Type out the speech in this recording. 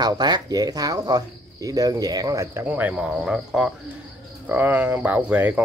Thao tác dễ tháo thôi, chỉ đơn giản là chống mài mòn, nó có bảo vệ con.